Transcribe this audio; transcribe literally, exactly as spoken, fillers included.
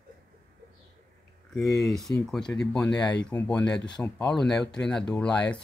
Que se encontra de boné aí com o boné do São Paulo, né? O treinador Laércio.